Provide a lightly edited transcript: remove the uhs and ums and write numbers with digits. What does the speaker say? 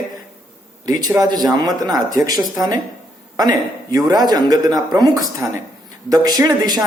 રીછરાજ જામવંતના અધ્યક્ષ સ્થાને અને યુવરાજ અંગદના પ્રમુખ સ્થાને દક્ષિણ દિશા.